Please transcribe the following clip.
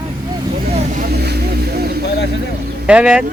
Evet.